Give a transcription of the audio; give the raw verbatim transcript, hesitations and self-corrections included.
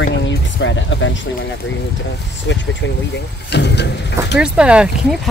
Bringing you spread eventually whenever you need to switch between weeding. Where's the, can you